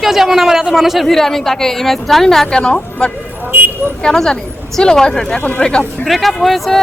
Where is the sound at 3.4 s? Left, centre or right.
Right.